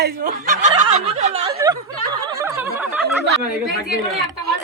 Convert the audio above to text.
আসবো। আমি চলে আসবো।